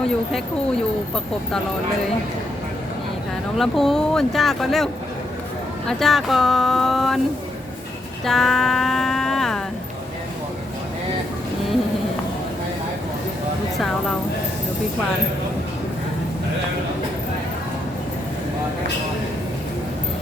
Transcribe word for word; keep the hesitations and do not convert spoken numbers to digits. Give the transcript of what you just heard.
อยู่แพ็คคู่อยู่ประกบตลอดเลย นี่ค่ะน้องลำพูนจ้าก่อนเร็ว อาจ้าก่อน จ้า นี่ ลูกสาวเราเดี๋ยวพี่ควาน